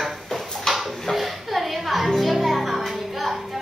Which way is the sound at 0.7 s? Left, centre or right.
Centre.